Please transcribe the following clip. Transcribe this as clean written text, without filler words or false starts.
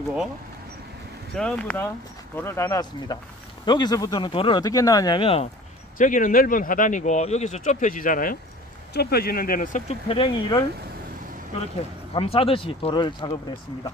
그리고 전부 다 돌을 다 놨습니다. 여기서부터는 돌을 어떻게 놔냐면 저기는 넓은 화단이고 여기서 좁혀지잖아요. 좁혀지는 데는 석축 패랭이를 이렇게 감싸듯이 돌을 작업을 했습니다.